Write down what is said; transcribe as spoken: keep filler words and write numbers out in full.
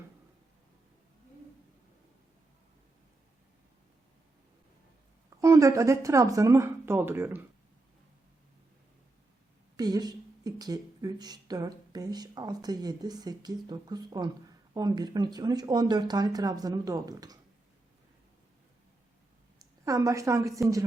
on dört adet trabzanımı dolduruyorum. bir, iki, üç, dört, beş, altı, yedi, sekiz, dokuz, on, on bir, on iki, on üç, on dört tane trabzanımı doldurdum. Hemen başlangıç zincirimi